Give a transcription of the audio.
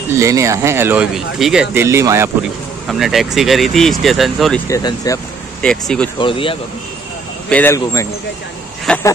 लेने आए हैं एलॉय व्हील, ठीक है, दिल्ली मायापुरी। हमने टैक्सी करी थी स्टेशन से और स्टेशन से अब टैक्सी को छोड़ दिया, अब पैदल घूमेंगे।